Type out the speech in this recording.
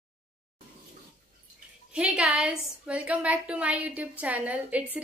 Hey guys, welcome back to my YouTube channel. It's